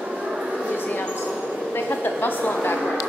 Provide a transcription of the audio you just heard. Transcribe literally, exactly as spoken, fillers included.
Museums. They had the bus line backwards.